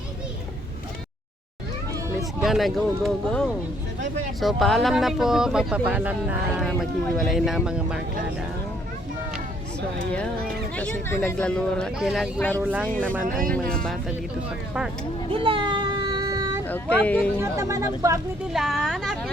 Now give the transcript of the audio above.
Let's gonna go, go, go. So, paalam na po. Magpapaalam na. Maghihiwalay na ang mga barkada. So, ayan. Kasi pinaglaro lang naman ang mga bata dito sa park. Dylan! Okay. Wow, cute naman ang bag ni Dylan. Akin.